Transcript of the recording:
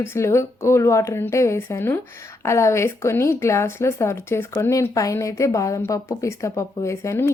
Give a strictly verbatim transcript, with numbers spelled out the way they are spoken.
లేవు, cool water ఉంటే వేసాను. అలా వేసుకొని గ్లాస్లో సర్వ్ చేసుకొని నేను పైన అయితే బాదం పప్పు, పిస్తా పప్పు వేసాను.